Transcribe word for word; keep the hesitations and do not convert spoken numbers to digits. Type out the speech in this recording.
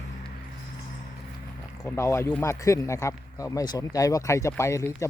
คนเราอายุมากขึ้นนะครับ ก็ไม่สนใจว่าใครจะไปหรือจะ